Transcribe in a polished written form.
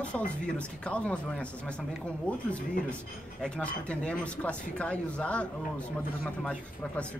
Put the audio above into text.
Não só os vírus que causam as doenças, mas também com outros vírus é que nós pretendemos classificar e usar os modelos matemáticos para classificar.